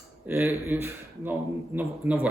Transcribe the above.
No.